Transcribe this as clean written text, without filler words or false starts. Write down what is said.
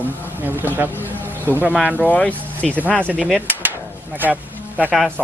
เนี่ยผู้ชมครับ สูงประมาณ 145เซนติเมตร นะครับ ราคา